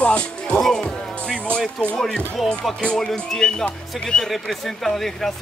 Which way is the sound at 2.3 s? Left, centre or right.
Centre.